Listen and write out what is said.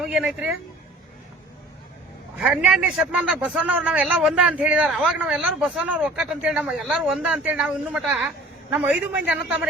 ಏನೈತ್ರಿ? 12ನೇ ಶತಮಾನದಾಗ ಬಸವಣ್ಣವ್ರು ನಾವೆಲ್ಲ ಒಂದ ಅಂತ ಹೇಳಿದಾರೆ. ಅವಾಗ ನಾವೆಲ್ಲರೂ ಬಸವಣ್ಣವ್ರು ಒಕ್ಕಟ್ಟು ಅಂತೇಳಿ, ನಮ್ಮ ಎಲ್ಲರೂ ಒಂದ ಅಂತೇಳಿ ನಾವು ಇನ್ನೂ ಮಟ ನಮ್ಮ ಐದು ಮಂದಿ ಅಣ್ಣ ತಮ್ಮರು.